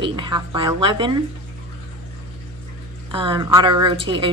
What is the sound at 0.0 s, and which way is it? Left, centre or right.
A woman's voice, centre.